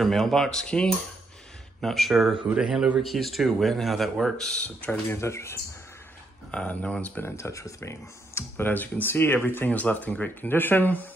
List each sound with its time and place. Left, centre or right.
0.0 s speech: centre
3.0 s speech: centre
4.6 s speech: centre
5.1 s speech: left
6.5 s speech: centre
7.2 s speech: left
8.6 s speech: left